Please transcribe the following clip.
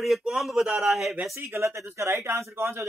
ये कॉम्ब बता रहा है, वैसे ही गलत है। तो इसका राइट आंसर कौन सा हो?